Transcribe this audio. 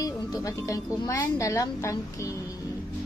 Untuk matikan kuman dalam tangki.